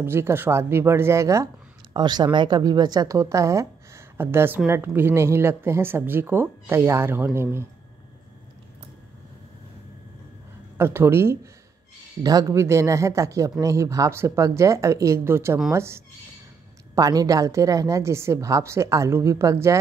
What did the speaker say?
सब्जी का स्वाद भी बढ़ जाएगा और समय का भी बचत होता है और 10 मिनट भी नहीं लगते हैं सब्जी को तैयार होने में। और थोड़ी ढक भी देना है ताकि अपने ही भाप से पक जाए। और 1-2 चम्मच पानी डालते रहना है जिससे भाप से आलू भी पक जाए।